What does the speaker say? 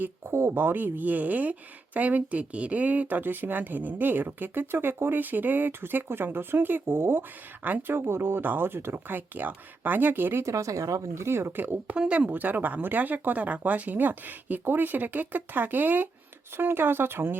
코 머리 위에 짧은뜨기를 떠주시면 되는데 이렇게 끝쪽에 꼬리실을 두세 코 정도 숨기고 안쪽으로 넣어주도록 할게요. 만약 예를 들어서 여러분들이 이렇게 오픈된 모자로 마무리 하실 거다라고 하시면 이 꼬리실을 깨끗하게 숨겨서 정리.